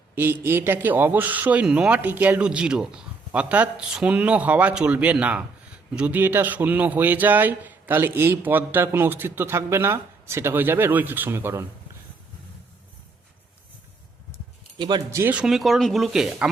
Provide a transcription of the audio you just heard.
এই এটাকে অবশ্যই not equal to zero, অর্থাৎ শূন্য হওয়া চলবে না। যদি এটা শূন্য হয়ে যায়, তাহলে এই পদটার কোনো অস্তিত্ব থাকবে না, সেটা হয়ে যাবে রৈখিক সমীকরণ। এবার যে সমীকরণগুলোকে